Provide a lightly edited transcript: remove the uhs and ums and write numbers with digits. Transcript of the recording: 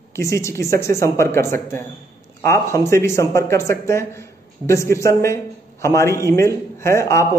किसी चिकित्सक से संपर्क कर सकते हैं। आप हमसे भी संपर्क कर सकते हैं। डिस्क्रिप्शन में हमारी ईमेल है, आप।